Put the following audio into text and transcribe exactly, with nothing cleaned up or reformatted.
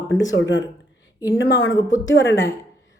அப்படின்னு சொல்கிறார். இன்னும் அவனுக்கு புத்தி வரலை.